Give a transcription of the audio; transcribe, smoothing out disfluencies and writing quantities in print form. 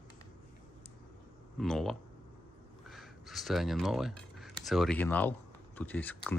Нова. Состояние нове. Це оригінал. Тут є книга.